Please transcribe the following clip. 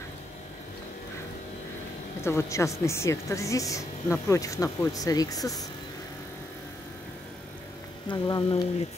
Это вот частный сектор здесь. Напротив находится Риксос на главной улице.